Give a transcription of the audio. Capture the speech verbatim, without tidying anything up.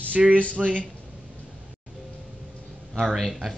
Seriously? Alright, I